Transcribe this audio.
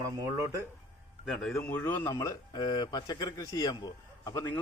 നമ്മുടെ മുകളിലോട്ട് ഇതുണ്ടോ, ഇത് മുഴുവൻ നമ്മൾ പച്ചക്കറി കൃഷി ചെയ്യാൻ പോകും. അപ്പോൾ നിങ്ങൾ